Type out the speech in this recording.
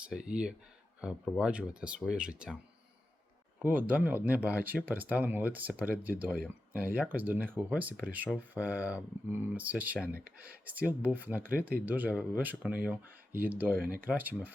І впроваджувати своє життя. У домі одних багачів перестали молитися перед їдою. Якось до них у гості прийшов священик. Стіл був накритий дуже вишуканою їдою, найкращими.